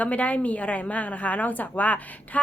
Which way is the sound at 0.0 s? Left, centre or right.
Left.